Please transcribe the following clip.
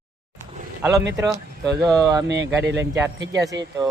હાલો મિત્રો, તો જો અમે ગાડી લઈને ચાર થઈ ગયા છીએ તો.